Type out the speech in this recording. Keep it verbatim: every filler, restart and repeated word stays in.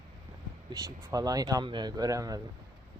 Işık falan yanmıyor, göremedim.